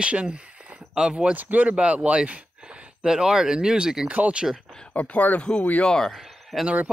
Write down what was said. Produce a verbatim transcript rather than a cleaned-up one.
Of what's good about life, that art and music and culture are part of who we are. And the